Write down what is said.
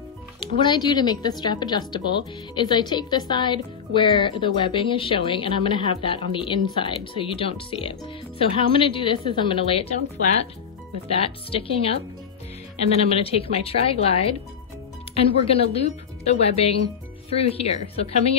What I do to make the strap adjustable is I take the side where the webbing is showing, and I'm gonna have that on the inside so you don't see it. So how I'm gonna do this is I'm gonna lay it down flat with that sticking up, and then I'm gonna take my TriGlide and we're gonna loop the webbing through here. So coming